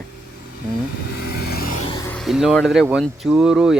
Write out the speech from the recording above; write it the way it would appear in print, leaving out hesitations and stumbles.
ಇಲ್ಲಿ ನೋಡಿದ್ರೆ ಒಂಚೂರು.